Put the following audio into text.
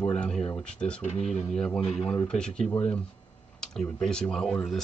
Keyboard on here, which this would need, and you have one that you want to replace your keyboard in, you would basically want to order this.